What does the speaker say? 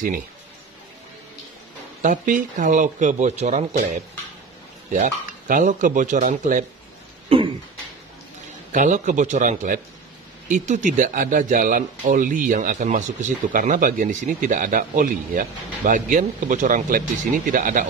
Sini. Tapi kalau kebocoran klep, ya, kalau kebocoran klep, kalau kebocoran klep itu tidak ada jalan oli yang akan masuk ke situ karena bagian di sini tidak ada oli ya. Bagian kebocoran klep di sini tidak ada.